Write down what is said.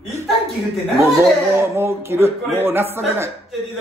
一旦切るって何もう切る。もう情けない。